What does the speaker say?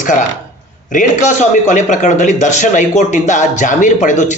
ನಮಸ್ಕಾರ. ರೇಣುಕಾಸ್ವಾಮಿ ಕೊಲೆ ಪ್ರಕರಣದಲ್ಲಿ ದರ್ಶನ್ ಹೈಕೋರ್ಟ್ನಿಂದ ಜಾಮೀನು ಪಡೆದು.